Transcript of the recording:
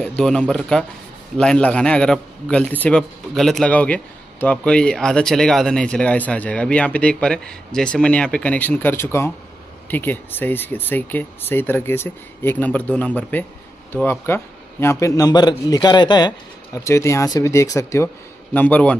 2 number का line लगाना है। अगर आप गलती से भी आप गलत लगाओगे तो आपको ये आधा चलेगा आधा नहीं चलेगा, ऐसा आ जाएगा। अभी यहाँ पे देख पा रहे हैं जैसे मैंने यहाँ पे कनेक्शन कर चुका हूँ, ठीक है, सही तरीके से 1 नंबर 2 नंबर पे। तो आपका यहाँ पे नंबर लिखा रहता है, आप चाहे तो यहाँ से भी देख सकते हो, नंबर 1।